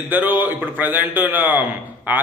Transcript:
ఇద్దరు ఇప్పుడు ప్రజెంట్.